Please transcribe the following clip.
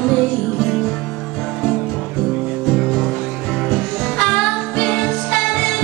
Me. I've been standing.